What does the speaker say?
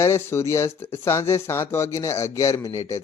જ્યારે સૂર્યાસ્ત સાંજે 7:11.